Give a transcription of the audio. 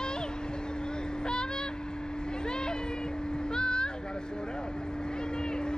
7, 6, 5. I gotta slow down.